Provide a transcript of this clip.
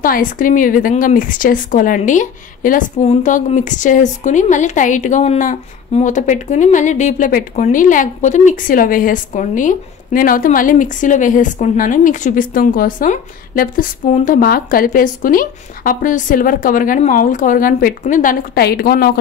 Ice cream ఈ విధంగా mix చేసుకోవాలండి. ఇలా స్పూన్తో మిక్స్ చేసుకుని మళ్ళీ టైట్గా ఉన్న మూత పెట్టుకుని మళ్ళీ డీప్లో పెట్టుకోండి, లేకపోతే మిక్సీలో వేసేసుకోండి. నేనైతే మళ్ళీ మిక్సీలో వేసేసుకుంటున్నాను మీకు చూపిస్తాం కోసం. లేకపోతే స్పూన్తో బాగా కలిపేసుకుని అప్పుడు సిల్వర్ కవర్ కానీ మామూలు కవర్ కానీ పెట్టుకుని దానికి టైట్గా ఉన్న ఒక